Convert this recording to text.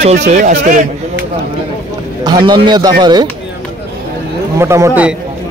চলছে আজকের হান্নান মিয়া দাফারে মোটামুটি।